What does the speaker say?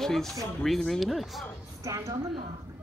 It's really, really nice. Stand on the mark.